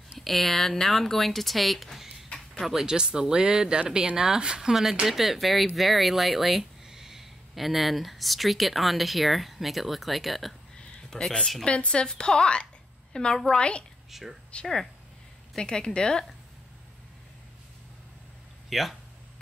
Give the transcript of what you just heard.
And now I'm going to take probably just the lid, that'll be enough. I'm going to dip it very, very lightly and then streak it onto here, make it look like a expensive pot. Am I right? Sure. Sure. Think I can do it? Yeah.